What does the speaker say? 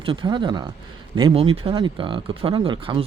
엄청 편하잖아. 내 몸이 편하니까 그 편한 걸.